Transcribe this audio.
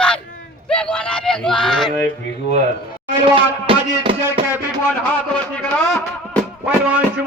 भिगवण आहे, भिगवण. पैलवान अजित शेळके भिगवण, हात वरती करा. पैलवान.